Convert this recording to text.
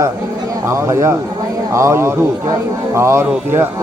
అభయ ఆయు ఆరోగ్య.